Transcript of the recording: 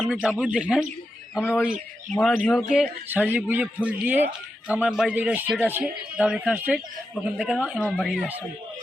আপনি তাবুত দেখেন, আমরা ওই মরাদেহকে সাজিয়ে গুজিয়ে ফুল দিয়ে আমার বাড়িতে একটা স্টেট আছে, দাউদ খান স্টেট, ওখান থেকে আমরা ইমাম বাড়ি আসলাম।